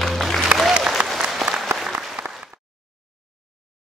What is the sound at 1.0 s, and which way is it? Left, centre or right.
Applause, right.